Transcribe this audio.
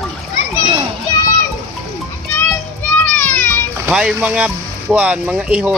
Hi mga kuan, mga iho.